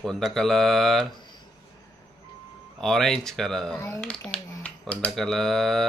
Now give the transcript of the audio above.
कोणता colour? Orange colour. Orange colour. कोणता colour?